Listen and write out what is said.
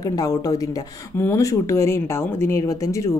ഉണ്ടാവും കേട്ടോ. ഇതിന്റെ 3 ഷൂട്ട് വരെ ഉണ്ടാവും. ഇതിന് 75 രൂപ.